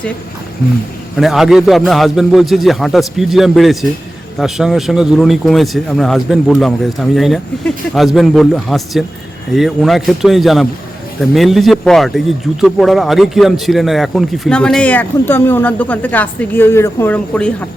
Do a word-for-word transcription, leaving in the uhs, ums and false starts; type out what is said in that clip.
হুম মানে আগে তো আপনার হাজব্যান্ড বলছে যে হাঁটার স্পিড যেরকম বেড়েছে, তার সঙ্গে সঙ্গে দুলুনি কমেছে। আপনার হাজব্যান্ড বললো আমাকে, আমি জানি না, হাজব্যান্ড বললো, হাসছেন। এই ওনার ক্ষেত্রে আমি জানাবো। তা মেনলি যে পার্ট, এই যে জুতো পরার আগে কিরম ছিলেন আর এখন কি ফিল? না মানে এখন তো আমি ওনার দোকান থেকে আসতে গিয়ে ওই এরকম এরকম করেই হাঁটতে।